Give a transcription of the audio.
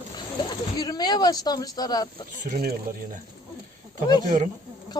Yürümeye başlamışlar artık. Sürünüyorlar yine. Kapatıyorum.